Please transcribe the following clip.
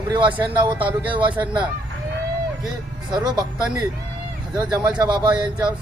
उमरीवाशांना व तालुक्यावाशांना की सर्व भक्तांनी हजरत जमालशाह बाबा यांच्या.